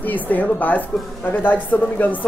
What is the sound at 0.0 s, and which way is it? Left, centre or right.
Speech, left.